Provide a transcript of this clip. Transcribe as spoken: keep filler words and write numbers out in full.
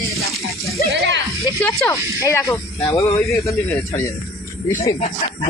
দেখতে পাচ্ছ? এই দেখো। হ্যাঁ, ওই ওই দিকে তাহলে ছাড়িয়ে যাবে।